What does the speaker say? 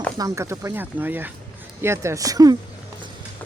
Нанка, то понятно, а я теж.